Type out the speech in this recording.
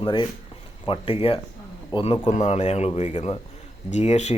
പട്ടിക ഒന്നുക്കൊന്നാണ് ഞങ്ങൾ ഉപയോഗിക്കുന്നത്. GST.